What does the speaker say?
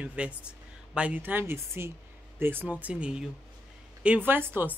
Invest. By the time they see there's nothing in you. Investors.